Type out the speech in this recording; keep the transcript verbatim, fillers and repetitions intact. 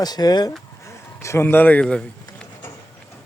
সে সন্ধ্যা লেগে যাবে।